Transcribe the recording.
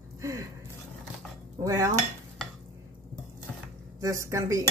Well, this is going to be